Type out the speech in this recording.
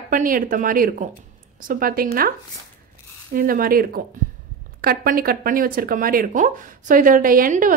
பண்ணி எடுத்த மாதிரி இருக்கும். ஸோ பார்த்தீங்கன்னா இந்த மாதிரி இருக்கும், கட் பண்ணி கட் பண்ணி வச்சுருக்க மாதிரி இருக்கும். ஸோ இதோட எண்டு.